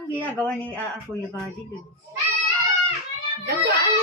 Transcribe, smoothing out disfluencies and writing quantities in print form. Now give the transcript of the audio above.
Ang ginagawa ni Kuya Buddy dun? Daga.